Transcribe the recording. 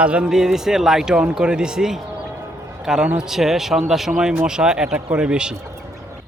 আজান দিয়ে দিছে, লাইট অন করে দিছি, কারণ হচ্ছে সন্ধ্যার সময় মশা অ্যাটাক করে বেশি।